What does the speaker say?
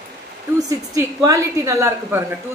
260. Quality நல்லா இருக்கு பாருங்க. டூ.